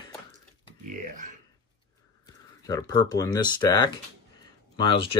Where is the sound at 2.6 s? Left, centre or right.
Centre.